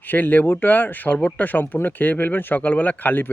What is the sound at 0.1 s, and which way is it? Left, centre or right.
Speech, left.